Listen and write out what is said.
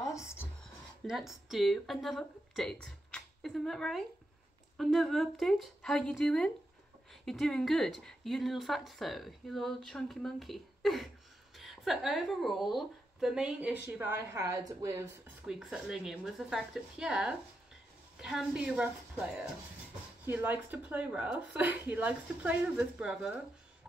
Last, let's do another update. Isn't that right? Another update. How you doing? You're doing good. You little fatso. You little chunky monkey. So overall, the main issue that I had with Squeak settling in was the fact that Pierre can be a rough player. He likes to play rough. He likes to play with his brother.